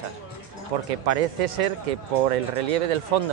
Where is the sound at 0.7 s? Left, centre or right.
Right.